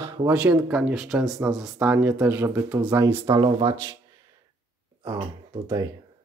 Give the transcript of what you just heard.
Łazienka nieszczęsna zostanie też, żeby tu zainstalować. O, tutaj.